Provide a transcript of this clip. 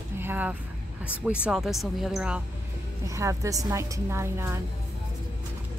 They have, we saw this on the other aisle. They have this $19.99.